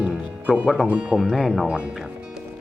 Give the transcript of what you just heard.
กรุวัดบางขุนพรหมแน่นอนครับ